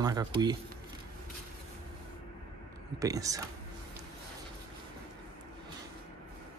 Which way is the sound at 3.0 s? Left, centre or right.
Centre.